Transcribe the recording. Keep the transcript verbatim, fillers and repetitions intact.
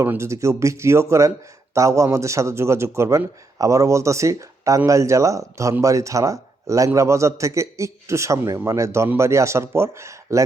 যদি কেউ বিক্রিও করেন তাও আমাদের সাথে যোগাযোগ করবেন। আবারও বলতেছি, টাঙ্গাইল জেলা, ধনবাড়ি থানা, ল্যাংড়া বাজার থেকে একটু সামনে, মানে ধনবাড়ি আসার পর।